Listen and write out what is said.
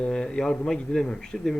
yardıma gidilememiştir. Demin